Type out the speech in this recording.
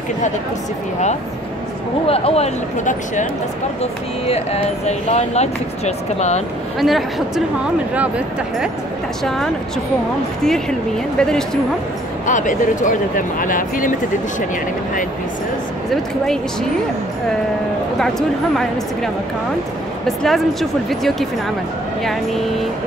كل هذا الكرسي فيها، وهو أول production، بس برضه في زي line light fixtures كمان. أنا راح أحط لهم الرابط تحت عشان تشوفوهم، كثير حلوين، بيقدروا يشتروهم. آه، بيقدروا to order them على في limited edition يعني من هاي ال pieces. إذا بدكم اي شيء ابعتوا لهم على الانستغرام account، بس لازم تشوفوا الفيديو كيف انعمل يعني.